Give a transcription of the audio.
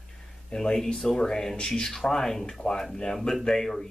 And Lady Silverhand, she's trying to quiet them down, but they are